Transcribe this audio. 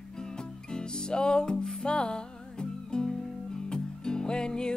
So fine when you.